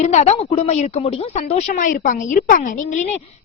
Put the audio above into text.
இருந்தாதான் உங்க குடும்பம் இருக்க முடியும், சந்தோஷமா இருப்பாங்க. நீங்களே.